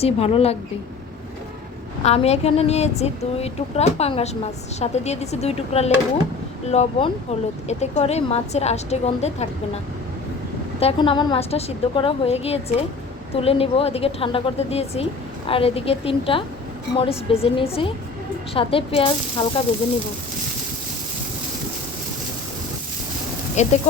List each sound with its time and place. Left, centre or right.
0.0 s a woman's voice: left
2.0 s a woman's voice: left
10.8 s a woman's voice: left
23.6 s a woman's voice: left